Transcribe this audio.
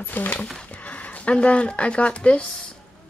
And then I got this.